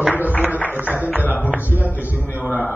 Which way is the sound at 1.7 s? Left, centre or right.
Left.